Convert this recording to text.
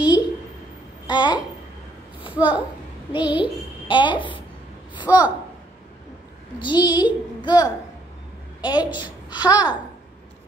E F D F G G H H.